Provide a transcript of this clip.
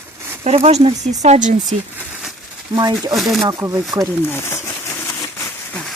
Переважно всі саджанці мають одинаковий корінець. Так.